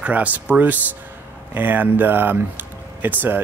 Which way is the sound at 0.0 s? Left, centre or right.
Centre.